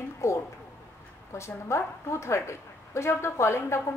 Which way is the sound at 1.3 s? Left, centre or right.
Left.